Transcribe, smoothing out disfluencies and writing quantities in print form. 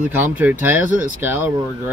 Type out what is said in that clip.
The commentary, Taz and Excalibur are great.